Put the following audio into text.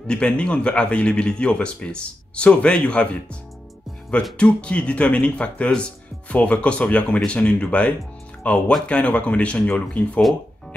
depending on the availability of a space. So there you have it. The two key determining factors for the cost of your accommodation in Dubai are what kind of accommodation you're looking for.